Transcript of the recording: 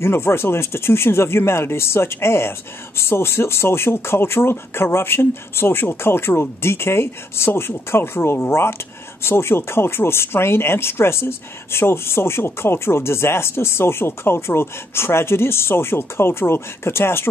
Universal institutions of humanity such as social, cultural corruption, social, cultural decay, social, cultural rot, social, cultural strain and stresses, social, cultural disasters, social, cultural tragedies, social, cultural catastrophes.